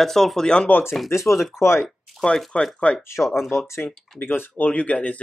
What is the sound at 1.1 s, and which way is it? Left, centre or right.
Speech, left.